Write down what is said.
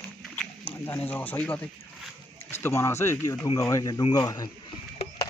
जाने जग्गा छ कि कतै? यस्तो बनाएको छ। के ढुङ्गा भयो, ढुङ्गा भयो।